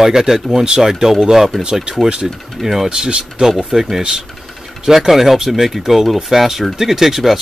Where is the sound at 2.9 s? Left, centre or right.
Right.